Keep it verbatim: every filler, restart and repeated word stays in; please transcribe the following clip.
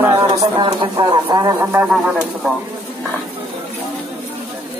సమర్పించారు.